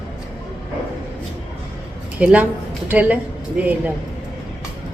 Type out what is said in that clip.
খেলাম হোটেলে, দিয়ে এলাম।